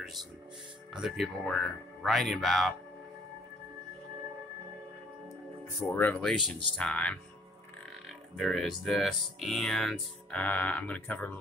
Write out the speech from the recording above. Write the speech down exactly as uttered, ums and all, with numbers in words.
And other people were writing about for Revelations time. There is this, and uh, I'm gonna cover a little.